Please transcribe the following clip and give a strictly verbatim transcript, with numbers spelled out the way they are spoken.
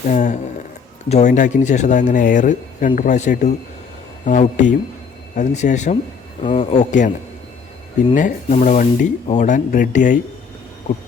Joint ആക്കിയതിന് ശേഷം അതങ്ങനെ എയർ രണ്ട് പ്രാവശ്യമായിട്ട് ഔട്ട് ചെയ്യും. അതിന് ശേഷം ഓക്കെയാണ്. പിന്നെ നമ്മുടെ വണ്ടി ഓടാൻ റെഡിയായി.